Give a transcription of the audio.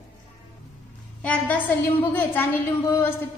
हे अर्धा असं लिंबू घ्यायचा आणि लिंबू व्यवस्थित.